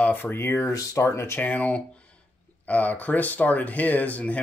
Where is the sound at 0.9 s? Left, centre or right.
Left.